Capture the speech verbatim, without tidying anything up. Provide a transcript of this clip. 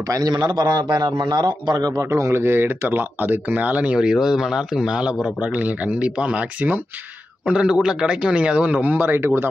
பதினஞ்சு மணி நேரம், பதினாறு பதினாறு மணி நேரம் பறக்கிற புறாக்கள் உங்களுக்கு எடுத்துடலாம். அதுக்கு மேலே நீங்கள் ஒரு இருபது மணி நேரத்துக்கு மேலே போகிற புறாக்கள் நீங்கள் கண்டிப்பாக மேக்ஸிமம் ஒன்று ரெண்டு கூட்டில் கிடைக்கும். நீங்கள் அதுவும் ரொம்ப ரேட்டு கொடுத்தா.